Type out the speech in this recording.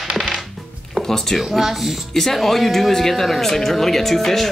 Plus 2. Plus Is that all you do is get that on your second turn? Let me get 2 fish.